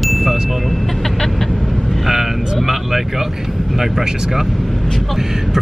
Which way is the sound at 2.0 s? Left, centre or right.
Centre.